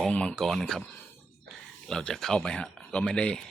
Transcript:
องมังกรครับ เราจะเข้าไปฮะ ก็ไม่ได้